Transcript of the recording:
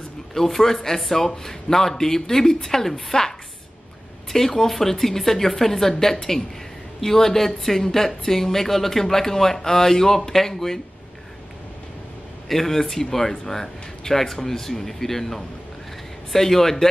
Well, first SL, now Dave, they be telling facts. Take one for the team. He said your friend is a dead thing. You are dead thing, make her looking black and white. You a penguin. Infamous T bars, man. Tracks coming soon if you didn't know, man. Say you're a dead.